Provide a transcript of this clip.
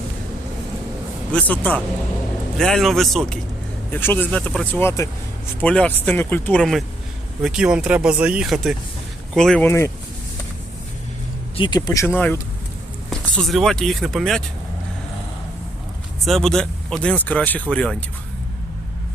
Висота. Реально високий. Якщо десь будете працювати в полях з тими культурами, в які вам треба заїхати, коли вони тільки починають созрівати і їх не пом'ять, це буде один з кращих варіантів.